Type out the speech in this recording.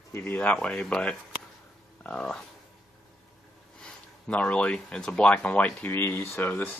TV that way, but not really. It's a black and white TV, so this